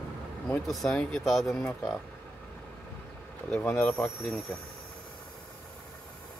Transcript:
Muito sangue que tá dentro do meu carro. Tô levando ela pra clínica.